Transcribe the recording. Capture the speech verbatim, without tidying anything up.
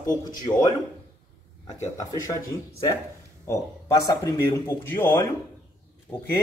Um pouco de óleo. Aqui, ó, tá fechadinho, certo? Ó, passar primeiro um pouco de óleo, ok?